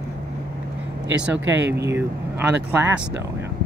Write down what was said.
It's okay if you on the class though. Yeah.